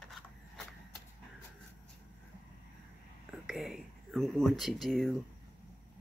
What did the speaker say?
Okay, I'm going to do.